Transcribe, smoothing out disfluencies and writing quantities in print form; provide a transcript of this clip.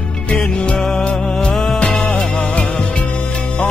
In love.